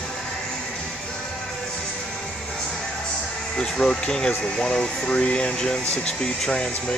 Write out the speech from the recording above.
This Road King has the 103 engine, 6-speed transmission.